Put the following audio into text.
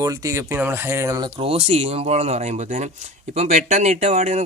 Quality guppy നമ്മൾ cross ചെയ്യുമ്പോൾ എന്ന് പറയുമ്പോഴത്തേനും ഇപ്പം പെട്ടെന്ന് ഇട്ട പാടി ഒന്ന്.